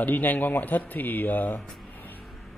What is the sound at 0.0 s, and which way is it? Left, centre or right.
Speech, left.